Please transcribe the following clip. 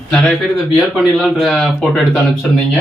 நிறைய பேர் இதை வியர் பண்ணிடலான்ற ஃபோட்டோ எடுத்து அனுப்பிச்சிருந்தீங்க.